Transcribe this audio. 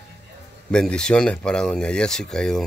Bendiciones para doña Jessica y don